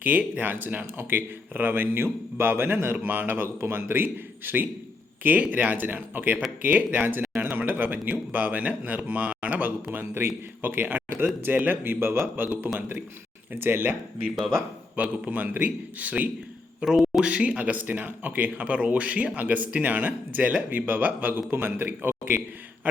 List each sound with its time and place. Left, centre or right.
0.0 s a man's voice: right
10.0 s a man's voice: right
13.6 s a man's voice: right
15.0 s speech: right
16.8 s speech: centre
17.2 s speech: right